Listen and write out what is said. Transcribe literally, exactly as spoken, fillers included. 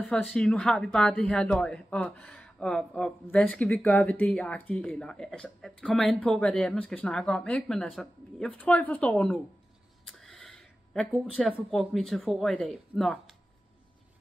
For at sige, nu har vi bare det her løg, og, og, og hvad skal vi gøre ved det-agtigt, eller altså, det kommer an på, hvad det er, man skal snakke om, ikke? Men altså, jeg tror, I forstår nu. Jeg er god til at få brugt metaforer i dag. Nå.